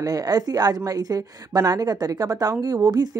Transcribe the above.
है। ऐसी आज मैं इसे बनाने का तरीका बताऊंगी, वो भी।